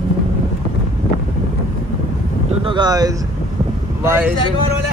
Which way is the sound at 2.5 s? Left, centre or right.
Centre.